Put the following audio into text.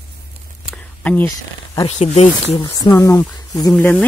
Они ж орхидейки в основном земляные.